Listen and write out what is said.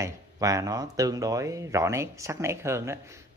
Và nó tương đối rõ nét, sắc nét hơn đó.